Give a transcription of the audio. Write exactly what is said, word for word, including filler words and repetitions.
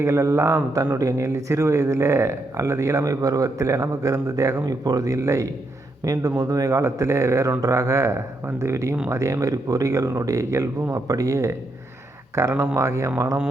இவைகளெல்லாம் தன்னுடைய நிலை சிறு வயதிலே அல்லது இளமை பருவத்திலே நமக்கு இருந்த தேகம் இப்பொழுது இல்லை, மீண்டும் முதுமை காலத்திலே வேறொன்றாக வந்துவிடும். அதேமாதிரி பொறிகளினுடைய இயல்பும் அப்படியே, கரணமாகிய மனமும்.